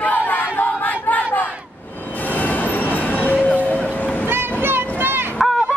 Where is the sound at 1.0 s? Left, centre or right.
Left.